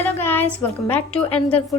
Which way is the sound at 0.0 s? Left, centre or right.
Centre.